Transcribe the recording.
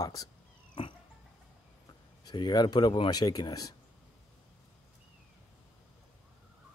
So you got to put up with my shakiness.